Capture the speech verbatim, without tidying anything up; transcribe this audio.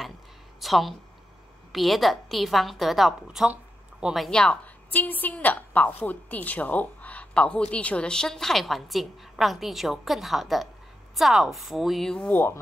从别的地方得到补充。我们要精心的保护地球，保护地球的生态环境，让地球更好的造福于我们。